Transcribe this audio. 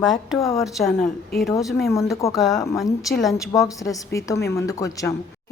Back to our channel. ఈరోజు మీ ముందుకు ఒక మంచి లంచ్ బాక్స్ రెసిపీతో మీ ముందుకు వచ్చాము.